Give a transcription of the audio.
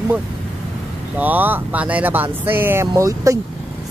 Đó, bản này là bản xe mới tinh.